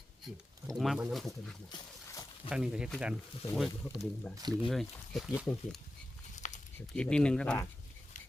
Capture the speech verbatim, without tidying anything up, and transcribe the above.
ตกมา มันน้ำมันจะดึง ทางนี้ก็เฮ็ดคือกัน โอ้ย เขาก็ดึงมา ดึงเลย สะกิดจังซี่ สะกิดนิดนึงแล้วกัน